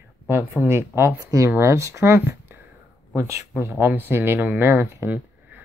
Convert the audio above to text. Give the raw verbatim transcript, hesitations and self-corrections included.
But from the off the res truck, which was obviously Native American.